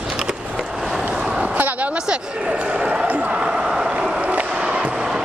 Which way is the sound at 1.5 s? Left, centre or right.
Right.